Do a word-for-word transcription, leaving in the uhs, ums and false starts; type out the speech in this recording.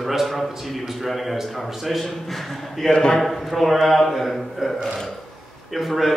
The restaurant, the T V was drowning out his conversation. He got a microcontroller out and uh, uh, infrared.